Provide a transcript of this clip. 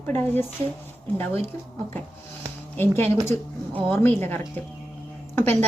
ഇപ്പോൾ ഡൈജസ്റ്റ് ഉണ്ടാവുമായിരിക്കും. ഓക്കെ, എനിക്കതിനെക്കുറിച്ച് ഓർമ്മയില്ല കറക്റ്റ്. അപ്പോൾ എന്താ.